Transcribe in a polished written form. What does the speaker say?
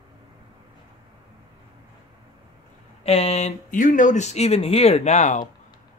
And you notice even here now,